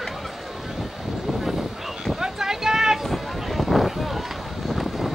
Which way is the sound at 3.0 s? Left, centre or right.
Centre.